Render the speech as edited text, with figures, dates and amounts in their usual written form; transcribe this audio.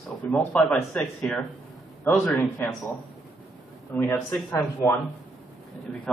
So if we multiply by 6 here, those are going to cancel. And we have 6 times 1, it becomes